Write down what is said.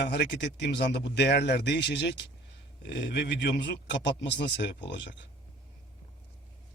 Hareket ettiğimiz anda bu değerler değişecek ve videomuzu kapatmasına sebep olacak.